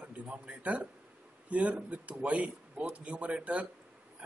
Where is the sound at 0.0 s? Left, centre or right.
Centre.